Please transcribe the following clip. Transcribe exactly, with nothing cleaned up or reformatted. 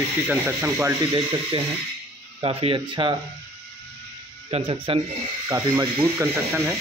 इसकी construction quality देख सकते हैं, काफ़ी अच्छा कंस्ट्रक्शन, काफ़ी मजबूत कंस्ट्रक्शन है।